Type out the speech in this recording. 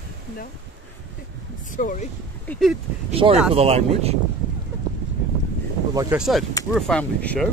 No. Sorry. Sorry for the language. But like I said, we're a family show.